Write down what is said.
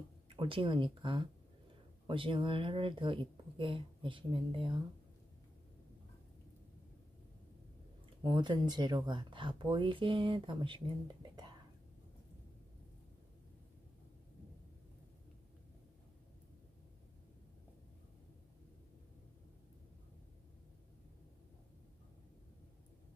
오징어니까 오징어를 더 이쁘게 내시면 돼요. 모든 재료가 다 보이게 담으시면 됩니다.